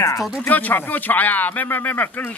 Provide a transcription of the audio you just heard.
早都不要抢，不要抢呀！慢慢慢慢，个人。